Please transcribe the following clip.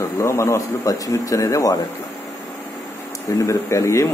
లో మనం అసలు పచ్చిమిర్చి అనేదే వాడట్లా, ఎండుమిరపకాయలు ఏం.